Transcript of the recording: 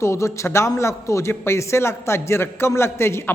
जो छदाम लागतो, जे पैसे लागतात, जे रक्कम लागते, जी.